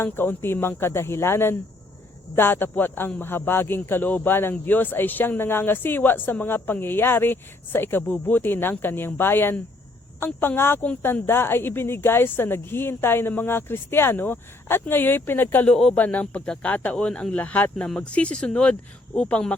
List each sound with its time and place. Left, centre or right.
0.0 s a woman's voice: left
15.7 s speech: centre
16.0 s a woman's voice: centre